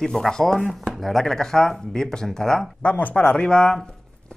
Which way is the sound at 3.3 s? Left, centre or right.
Centre.